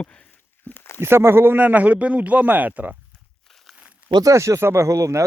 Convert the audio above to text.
І саме головне, на глибину 2 метра. Оце що саме головне.